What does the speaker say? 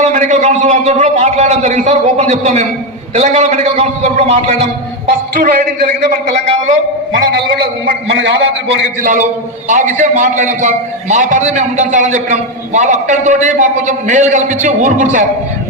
Medical council వాళ్ళతో కూడా మాట్లాడడం జరిగింది సార్. ఓపెన్ చెప్తాం మేము. తెలంగాణ మెడికల్ కౌన్సిల్ కూడా మాట్లాడినాం. ఫస్ట్ రైడింగ్ జరిగింది మన తెలంగాణలో, మన నల్గొండ, మన యాదాద్రి భువనగిరి జిల్లాలో. ఆ విషయం మాట్లాడినాం సార్. మా పరిధి మేము ఉంటాం సార్ అని చెప్పినాం. వాళ్ళు అక్కడితోటి మాకు కొంచెం మేలు కల్పించి ఊరుకురు సార్.